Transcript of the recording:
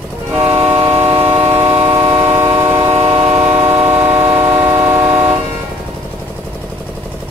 (no speech)